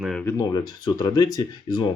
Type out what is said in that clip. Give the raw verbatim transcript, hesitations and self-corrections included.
Відновлять цю традицію і знову.